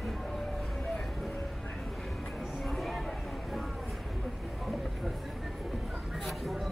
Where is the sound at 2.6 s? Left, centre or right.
Centre.